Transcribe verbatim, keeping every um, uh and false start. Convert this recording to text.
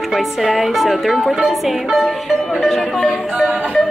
Twice today, so third and fourth are the same.